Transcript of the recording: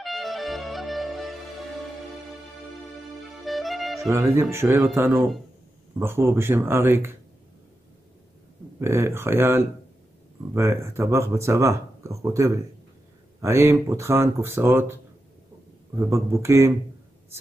שואל אותנו בחור בשם אריק, חייל טבח בצבא, כך כותב לי, האם פותחן קופסאות ובקבוקים